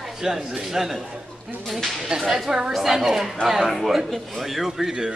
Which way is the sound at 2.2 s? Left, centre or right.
Centre.